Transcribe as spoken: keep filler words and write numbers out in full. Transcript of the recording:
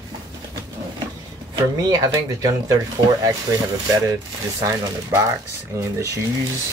For me, I think the Jordan thirty-four actually have a better design on the box and the shoes.